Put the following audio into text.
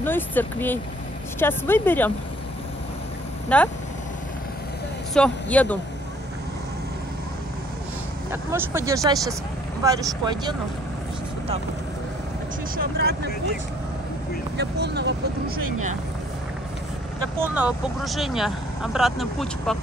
Одну из церквей. Сейчас выберем. Да? Все, еду. Так, можешь подержать, сейчас варежку одену. Сейчас вот так вот. Хочу еще обратный путь для полного погружения. Для полного погружения обратный путь.